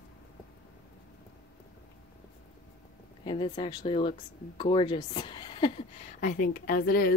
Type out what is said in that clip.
Okay, this actually looks gorgeous, I think, as it is.